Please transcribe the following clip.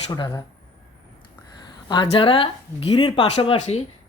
টাকা। আর যারা গিরির পাশাপাশি